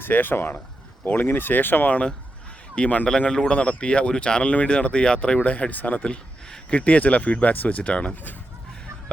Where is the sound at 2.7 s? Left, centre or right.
Left.